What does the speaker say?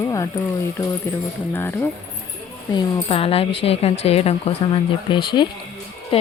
అటు ఇటు తిరుగుతున్నారు. మేము పాలాభిషేకం చేయడం కోసం అని చెప్పేసి.